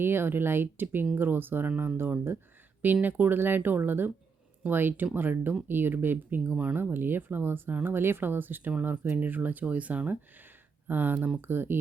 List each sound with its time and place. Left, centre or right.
0.0 s speech: right